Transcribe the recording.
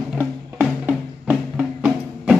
(no speech)